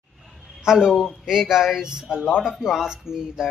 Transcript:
Hello, hey guys, a lot of you ask me that.